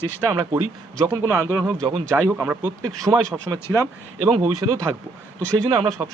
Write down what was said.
চেষ্টা আমরা করি। যখন কোনো আন্দোলন হোক, যখন যাই হোক, আমরা প্রত্যেক সময় সবসময় ছিলাম এবং ভবিষ্যতেও থাকবো। তো সেই জন্য আমরা সব।